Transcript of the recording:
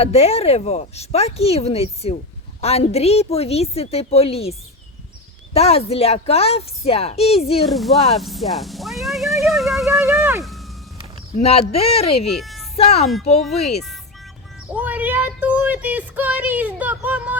Дерево шпаківницю Андрій повісити поліз. Та злякався і зірвався. Ой-ой-ой-ой-ой-ой! На дереві сам повис. Ой, рятуйте, скоріш.